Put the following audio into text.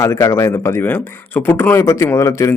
அதுக்காக தான் இந்த பதிவு. ஸோ புற்றுநோயை பற்றி முதல்ல தெரிஞ்சு.